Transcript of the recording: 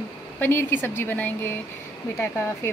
पनीर की सब्ज़ी बनाएंगे, बेटा का।